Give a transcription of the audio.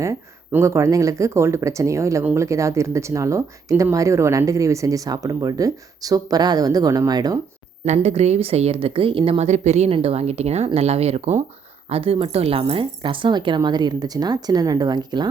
உங்கள் குழந்தைங்களுக்கு கோல்டு பிரச்சனையோ இல்லை உங்களுக்கு ஏதாவது இருந்துச்சுனாலோ இந்த மாதிரி ஒரு நண்டு கிரேவி செஞ்சு சாப்பிடும்பொழுது சூப்பராக அது வந்து குணமாயிடும். நண்டு கிரேவி செய்யறதுக்கு இந்த மாதிரி பெரிய நண்டு வாங்கிட்டிங்கன்னா நல்லாவே இருக்கும். அது மட்டும் இல்லாமல் ரசம் வைக்கிற மாதிரி இருந்துச்சுன்னா சின்ன நண்டு வாங்கிக்கலாம்.